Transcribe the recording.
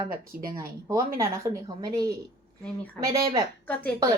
แบบคิดยังไง เพราะว่ามินานะคืนนี้เขาไม่ได้ ไม่มีใคร ไม่ได้แบบ ก็เจ เปิด